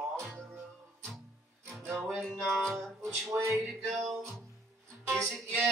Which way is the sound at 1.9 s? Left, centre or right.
Centre.